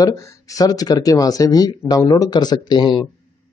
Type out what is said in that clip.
पर सर्च करके वहां से भी डाउनलोड कर सकते हैं।